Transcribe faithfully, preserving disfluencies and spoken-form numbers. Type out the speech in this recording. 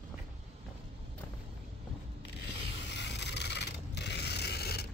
(no speech)